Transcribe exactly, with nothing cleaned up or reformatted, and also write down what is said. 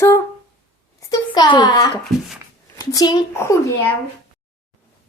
To Stówka. Stówka. Dziękuję.